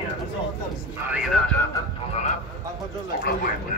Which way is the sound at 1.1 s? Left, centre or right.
Centre.